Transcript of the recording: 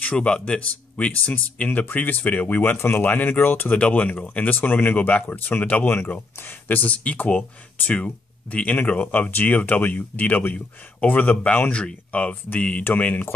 True about this? Since in the previous video we went from the line integral to the double integral. In this one we're going to go backwards from the double integral. This is equal to the integral of g of w dw over the boundary of the domain in question.